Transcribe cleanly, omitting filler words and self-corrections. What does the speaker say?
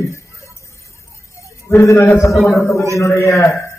விருதுநகர் சட்டமன்ற தொகுதியினுடைய.